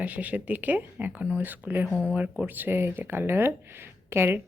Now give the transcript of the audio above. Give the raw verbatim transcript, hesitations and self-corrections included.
শেষের দিকে, এখনও স্কুলের হোমওয়ার্ক করছে। এই যে কালার ক্যারেট।